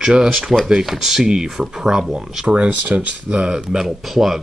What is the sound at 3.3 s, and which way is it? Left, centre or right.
Speech, right.